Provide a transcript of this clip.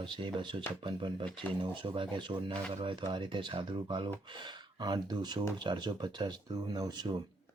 આવશે 256.25. 900 ભાગ્યા 16 ના કરવા હોય તો આ રીતે સાદુરૂપ આલો. 8 દુ 16, 450 દુ 900.